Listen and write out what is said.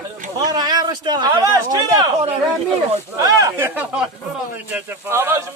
Para yarış devam. Avaş kira. Ha. Avaş.